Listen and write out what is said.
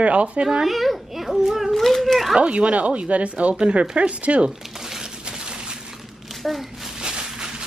Her outfit on? Oh, you wanna? Oh, you gotta open her purse too.